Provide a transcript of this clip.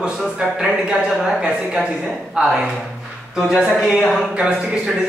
Questions का trend क्या चल रहा है, कैसे क्या चीजें आ रही हैं। तो जैसा कि हम केमिस्ट्री की स्टडीज।